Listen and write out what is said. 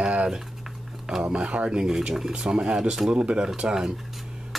Add my hardening agent. So I'm going to add just a little bit at a time.